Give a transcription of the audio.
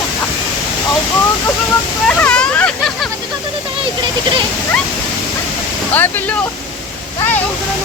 अगो, कसं बघतोय? इकडे तिकडे. अय पिल्लू. काय?